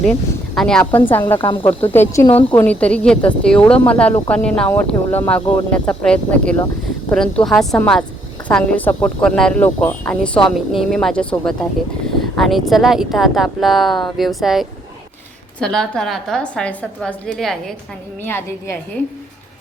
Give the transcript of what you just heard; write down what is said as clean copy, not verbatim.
आणि आपण चांगलं काम करतो त्याची नोंद कोणीतरी घेत असते. एवढं मला लोकांनी नावं ठेवलं, मागं ओढण्याचा प्रयत्न केलं, परंतु हा समाज, चांगले सपोर्ट करणारे लोक आणि स्वामी नेहमी माझ्यासोबत आहेत. आणि चला, इथं आता आपला व्यवसाय. चला तर आता 7:30 वाजलेले आहेत आणि मी आलेली आहे.